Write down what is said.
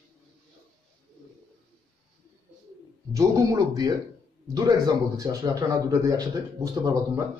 যৌগমূলক দিয়ে দুটো এক্সাম্পল দিচ্ছি, আসলে একটা না দুটো দিয়ে একসাথে বুঝতে পারবা তোমরা।